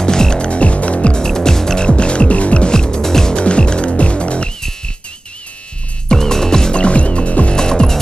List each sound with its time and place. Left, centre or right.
0.0 s music: left
0.5 s music: left
1.1 s music: left
1.8 s music: left
2.7 s music: left
3.3 s music: left
6.0 s music: centre
6.7 s music: left
7.5 s music: left